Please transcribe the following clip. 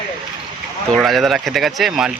তো রাজাদারা খেতে গেছে। মাল্টি।